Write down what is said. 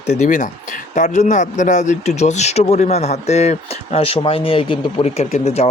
দিবে না। তার জন্য আপনারা একটু যথেষ্ট পরিমাণ হাতে সময় নিয়ে কিন্তু পরীক্ষার কেন্দ্রে যাওয়া।